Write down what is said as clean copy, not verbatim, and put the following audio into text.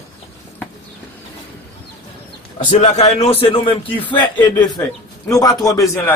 Paske lakay nou, se nou menm ki fè e defè. Nou pa twò bezwen.